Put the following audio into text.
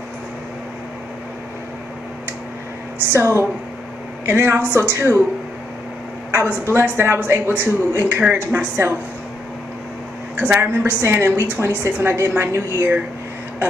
So, and then also too, I was blessed that I was able to encourage myself. Because I remember saying in week 26 when I did my New Year